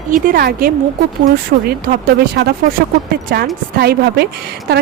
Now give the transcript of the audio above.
ঈদের আগে মুখ ও পুরো শরীর ধবধবে সাদা ফর্সা করতে চান স্থায়ীভাবে, তারা।